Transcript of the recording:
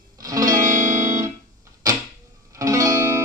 (no speech)